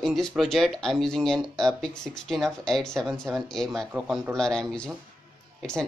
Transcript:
In this project I am using an PIC16F877A microcontroller. I am using. It's an